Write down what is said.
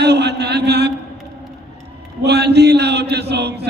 วันนั้นครับ วันที่เราจะส่ง